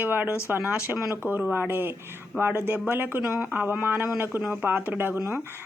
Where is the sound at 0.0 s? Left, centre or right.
Right.